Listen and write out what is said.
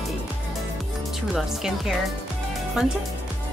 The Truelove Skincare Cleanser.